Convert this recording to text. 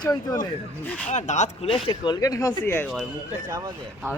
দাঁত খুলেছে, কোলগেট হাসি একবার মুখটা চাপা দে।